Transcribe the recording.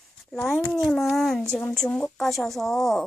라임님은 지금 중국 가셔서.